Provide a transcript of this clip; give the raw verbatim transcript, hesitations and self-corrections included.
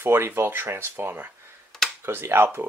forty volt transformer, because the output